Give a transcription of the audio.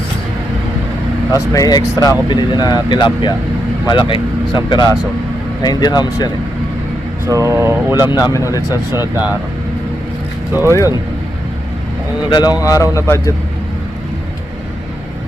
Tapos may extra ako binili na tilapia. Malaki, isang piraso. 9 dirhams yun eh. So, ulam namin ulit sa susunod na araw. So, yun. Ang 2 araw na budget.